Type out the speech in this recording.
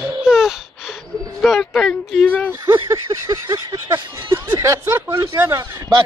10 टंकी ना। जैसा बोल लिया ना।